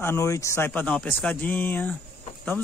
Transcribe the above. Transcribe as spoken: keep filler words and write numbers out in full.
À noite sai para dar uma pescadinha. Estamos